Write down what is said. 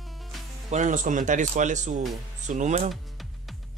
Pon en los comentarios cuál es su número.